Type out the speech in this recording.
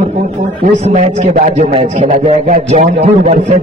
उस मैच के बाद जो मैच खेला जाएगा जौनपुर वर्सेस।